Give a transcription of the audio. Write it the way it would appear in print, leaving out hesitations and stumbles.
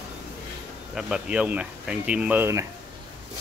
Tắt bật ion này, canh timer này.